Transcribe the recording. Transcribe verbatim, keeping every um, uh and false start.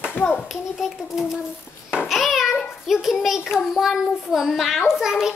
Whoa, can you take the glue, Mommy? And you can make a one move for a mouse. I make.